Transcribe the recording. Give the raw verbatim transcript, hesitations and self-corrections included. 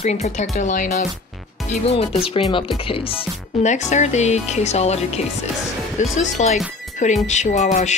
Screen protector lineup, even with the screen of the case. Next are the Caseology cases. This is like putting Chihuahua.